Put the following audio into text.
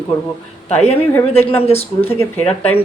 করব। তাই আমি ভেবে দেখলাম যে স্কুল থেকে ফেরার টাইম।